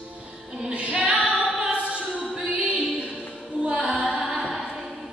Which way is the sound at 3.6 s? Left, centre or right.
Right.